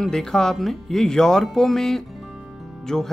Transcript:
देखा आपने, ये यूरोप में जो है।